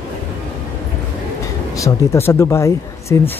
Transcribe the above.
So dito sa Dubai, since